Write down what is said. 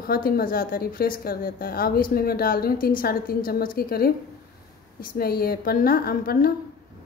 बहुत ही मज़ा आता है, रिफ्रेश कर देता है। अब इसमें मैं डाल रही हूँ 3-3.5 चम्मच के करीब इसमें ये पन्ना, आम पन्ना।